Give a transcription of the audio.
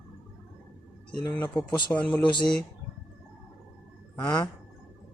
Sinong napupusuan mo, Lucy? Ha?